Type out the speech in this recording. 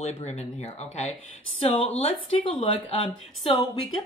Equilibrium in here, okay? So let's take a look. So we get